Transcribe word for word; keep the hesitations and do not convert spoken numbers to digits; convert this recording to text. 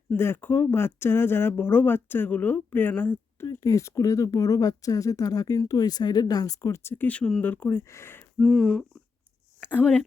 দেখো বাচ্চারা, যারা বড় বাচ্চাগুলো, প্রিয়ানা স্কুলে তো বড় বাচ্চা আছে, তারা কিন্তু ওই সাইডে ডান্স করছে কি সুন্দর করে। আবার।